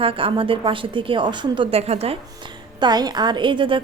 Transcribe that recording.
আমাদের পাশে থেকে অসুন্দর দেখা যায় তাই। আর এই যে।